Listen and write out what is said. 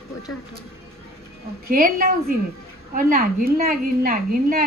और खेल ला उसी में और नागिन नागिन नागिन।